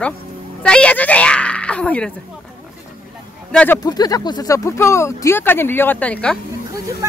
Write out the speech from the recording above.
살려주세요! 막 이래서. 나 저 부표 잡고 있었어. 부표 뒤에까지 밀려갔다니까.